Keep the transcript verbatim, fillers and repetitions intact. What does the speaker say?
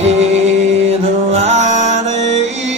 The light.